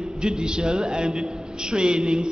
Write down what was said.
Judicial and Training.